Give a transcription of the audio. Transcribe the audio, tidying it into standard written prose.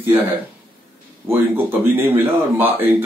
किया है वो इनको कभी नहीं मिला। और।